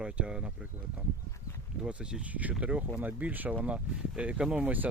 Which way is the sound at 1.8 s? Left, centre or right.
Right.